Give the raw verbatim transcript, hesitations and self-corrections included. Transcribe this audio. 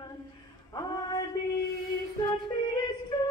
All dies not bist.